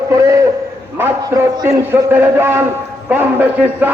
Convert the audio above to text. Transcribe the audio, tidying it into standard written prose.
করে মাত্র 313 জন কম বেশি।